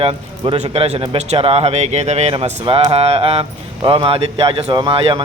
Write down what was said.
गुरुशुक्रशनिभ्यश्च Rahway केतवे नमः स्वाहा। ॐ आदित्याय सोमाय।